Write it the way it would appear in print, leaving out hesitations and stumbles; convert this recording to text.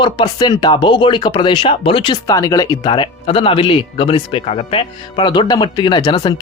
4% ಆ ಭೌಗೋಳಿಕ ಪ್ರದೇಶ ಬಲೂಚಿಸ್ತಾನಿಗಳೇ ಇದ್ದಾರೆ. ಅದನ್ನು ನಾವಿಲ್ಲಿ ಗಮನಿಸಬೇಕಾಗತ್ತೆ. ಬಹಳ ದೊಡ್ಡ ಮಟ್ಟಿಗಿನ ಜನಸಂಖ್ಯೆ.